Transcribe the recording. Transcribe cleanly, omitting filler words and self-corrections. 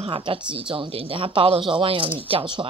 它比较集中一点点，它包的时候万一有米掉出来。